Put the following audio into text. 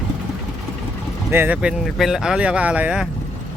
เนี่ยจะเป็นเขาเรียกว่าอะไรนะ